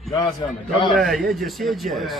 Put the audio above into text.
Gaz, Janek, gaz. Dobre, jedziesz, jedziesz.